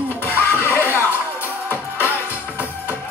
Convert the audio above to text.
Yeah.